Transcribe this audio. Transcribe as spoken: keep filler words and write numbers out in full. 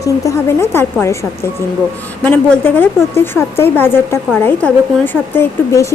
কিনতে হবে না, তার পরের সপ্তাহে কিনবো। মানে বলতে গেলে প্রত্যেক সপ্তাহে বাজারটা করাই, তবে কোনো সপ্তাহে একটু বেশি।